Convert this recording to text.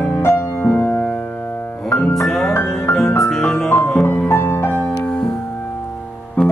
Und sage ganz gelacht.